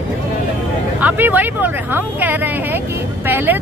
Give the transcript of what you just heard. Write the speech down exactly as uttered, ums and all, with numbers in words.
अभी वही बोल रहे हैं, हम कह रहे हैं कि पहले।